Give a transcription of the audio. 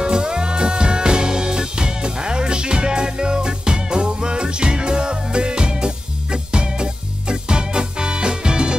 How should I know how much you love me?